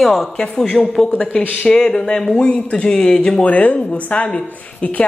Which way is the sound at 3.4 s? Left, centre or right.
Left.